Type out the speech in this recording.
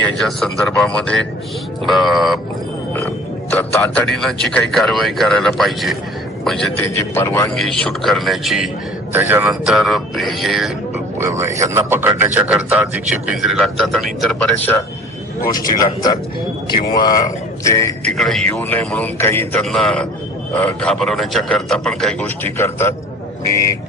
याच्या संदर्भामध्ये तातडीनं जी काही कारवाई करायला पाहिजे, म्हणजे त्यांची परवानगी शूट करण्याची, त्याच्यानंतर हे ह्यांना पकडण्याच्या करता अधिकचे पिंजरे लागतात आणि इतर बऱ्याचशा गोष्टी लागतात, किंवा ते तिकडे येऊ नये म्हणून काही त्यांना घाबरवण्याच्या करता पण काही गोष्टी करतात. मी.